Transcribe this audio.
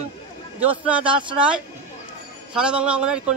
Jyotsna Das Roy, Sara Bangla anganwadi.